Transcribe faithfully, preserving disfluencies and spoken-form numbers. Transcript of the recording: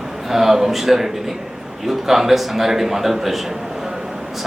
వంశీధర్ రెడ్డిని, youth Congress Sangareddy mandal president.